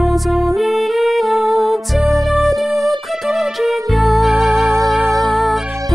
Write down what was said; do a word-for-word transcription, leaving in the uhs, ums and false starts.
望みを貫く時にゃ。